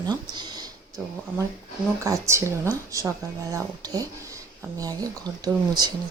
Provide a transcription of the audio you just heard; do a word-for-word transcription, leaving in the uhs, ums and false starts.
না। তো আমার কোনো কাজ ছিল না। সকালবেলা উঠে আমি আগে ঘরদোর মুছে নিচ্ছি।